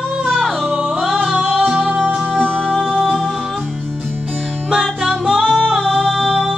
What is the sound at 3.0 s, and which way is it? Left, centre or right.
Music, centre.